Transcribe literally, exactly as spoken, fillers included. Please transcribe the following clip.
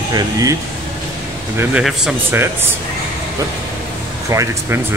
L E. And then they have some sets, but quite expensive.